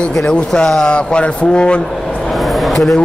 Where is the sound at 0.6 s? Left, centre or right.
Centre.